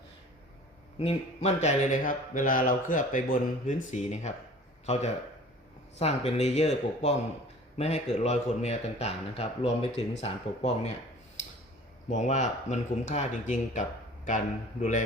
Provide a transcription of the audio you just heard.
นี่มั่นใจเลยเลยครับ เวลาเราเคลือบไปบนพื้นสีนะครับ เขาจะ สร้างเป็น layer ปกป้องไม่ให้เกิดรอยขนแมวต่างๆนะครับ รวมไปถึงสารปกป้องเนี่ย มองว่ามันคุ้มค่าจริงๆกับการดูแล